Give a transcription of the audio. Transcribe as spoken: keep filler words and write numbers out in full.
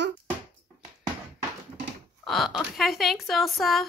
Oh, okay, thanks, Elsa.